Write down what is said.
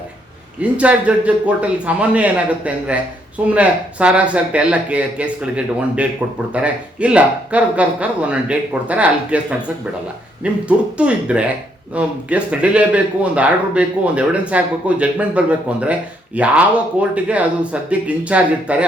Incharge judge ಕೋರ್ಟಲ್ಲಿ ಸಾಮಾನ್ಯ ಏನಾಗುತ್ತೆ ಅಂದರೆ, ಸುಮ್ಮನೆ ಸಾರಾಸಗಟೆ ಎಲ್ಲ ಕೇಸ್ಗಳಿಗೆ ಒಂದು ಡೇಟ್ ಕೊಟ್ಬಿಡ್ತಾರೆ. ಇಲ್ಲ, ಕರೆದು ಕರೆದು ಕರೆದು ಒಂದೊಂದು ಡೇಟ್ ಕೊಡ್ತಾರೆ, ಅಲ್ಲಿ ಕೇಸ್ ನಡ್ಸೋಕ್ಕೆ ಬಿಡಲ್ಲ. ನಿಮ್ಮ ತುರ್ತು ಇದ್ದರೆ, ಕೇಸ್ ನಡೀಲೇಬೇಕು, ಒಂದು ಆರ್ಡ್ರ್ ಬೇಕು, ಒಂದು ಎವಿಡೆನ್ಸ್ ಹಾಕಬೇಕು, ಜಡ್ಜ್ಮೆಂಟ್ ಬರಬೇಕು ಅಂದರೆ ಯಾವ ಕೋರ್ಟಿಗೆ ಅದು ಸದ್ಯಕ್ಕೆ ಇನ್ಚಾರ್ಜ್ ಇರ್ತಾರೆ.